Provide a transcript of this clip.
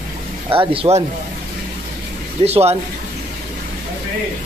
Ah, this one. This one.